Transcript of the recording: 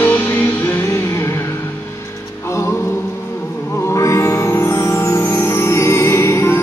Be there always.